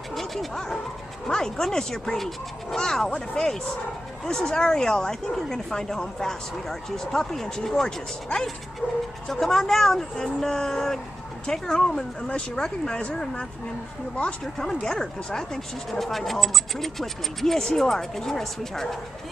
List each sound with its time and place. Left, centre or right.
0.1 s dog: centre
1.2 s speech: centre
8.8 s speech: right
9.3 s speech: centre